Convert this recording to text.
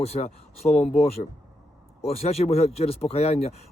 Словом Божим, освячуємося через покаяння.